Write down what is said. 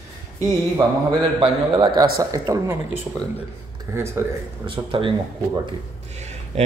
Y vamos a ver el baño de la casa. Esta luz no me quiso prender, que es esa de ahí. Por eso está bien oscuro aquí.